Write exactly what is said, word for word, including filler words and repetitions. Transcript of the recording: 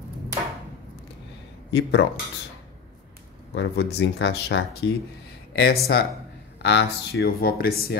E pronto. Agora eu vou desencaixar aqui. Essa haste eu vou apreciar.